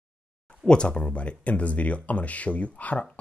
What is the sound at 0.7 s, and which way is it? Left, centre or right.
Speech, centre.